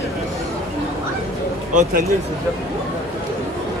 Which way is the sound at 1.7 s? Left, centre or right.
Right.